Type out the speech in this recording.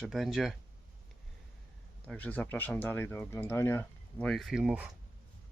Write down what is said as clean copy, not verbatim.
Będzie. Także zapraszam dalej do oglądania moich filmów.